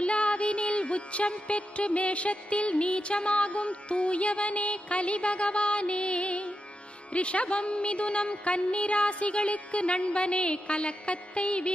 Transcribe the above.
துலாவினில் உச்சம் பெற்று மேஷத்தில் நீச்சமாகும் தூயவனே கலிபகவானே. ரிஷபம் மிதுனம் கன்னிராசிகளுக்கு நண்பனே கலக்கத்தை.